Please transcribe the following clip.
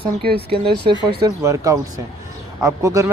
के इसके अंदर सिर्फ और सिर्फ वर्कआउट्स हैं। आपको अगर मैं